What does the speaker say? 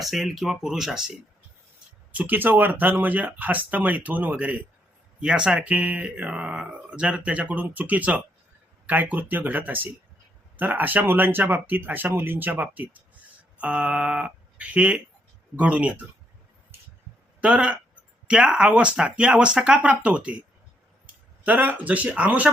असेल किंवा पुरुष असेल, चुकीचं वर्तन म्हणजे हस्तमैथून वगैरे यासारखे जर त्याच्याकडून चुकीचं काय कृत्य घडत असेल तर अशा मुलांच्या बाबतीत, अशा मुलींच्या बाबतीत हे घडून येतं. तर ती अवस्था का प्राप्त होते? तर जशी आमुषा.